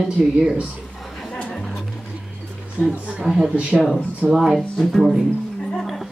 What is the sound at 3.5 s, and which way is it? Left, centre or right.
Speech, right.